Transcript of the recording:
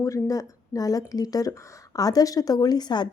3ರಿಂದ 4 litre ಆದಷ್ಟು ತಗೊಳ್ಳಿ. ಸಾಧ್ಯ.